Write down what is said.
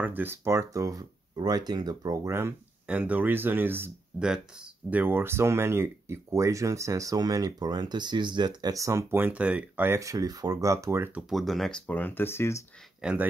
Hardest part of writing the program, and the reason is that there were so many equations and so many parentheses that at some point I actually forgot where to put the next parentheses, and I